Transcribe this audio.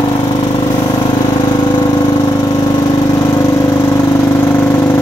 (no speech)